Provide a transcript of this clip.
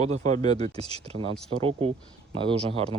Шкода Фабія 2013 року на дуже гарному.